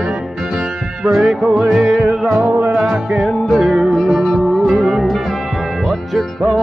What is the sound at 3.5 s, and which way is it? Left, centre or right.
Music, centre.